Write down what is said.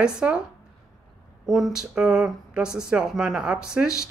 Weißer. Und das ist ja auch meine Absicht.